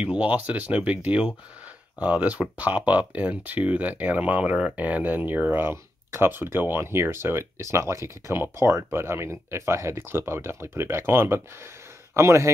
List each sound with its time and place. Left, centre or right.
0.0 s speech: centre; by 12.4 s right